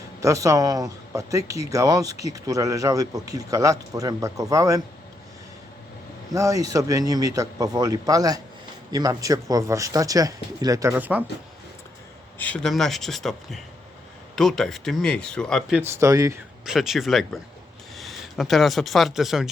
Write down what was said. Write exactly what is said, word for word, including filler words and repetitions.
To są patyki, gałązki, które leżały po kilka lat, porębakowałem. No i sobie nimi tak powoli palę. I mam ciepło w warsztacie. Ile teraz mam? siedemnaście stopni. Tutaj, w tym miejscu, a piec stoi przeciwległym. No teraz otwarte są.